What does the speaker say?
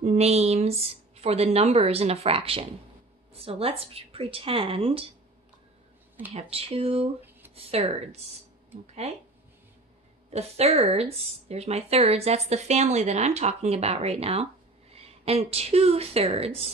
Names for the numbers in a fraction. So let's pretend I have 2/3, okay? The thirds, there's my thirds, that's the family that I'm talking about right now. And 2/3.